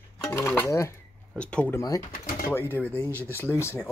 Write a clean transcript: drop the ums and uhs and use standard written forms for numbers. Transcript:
Over there, I just pulled them out. So what you do with these, you just loosen it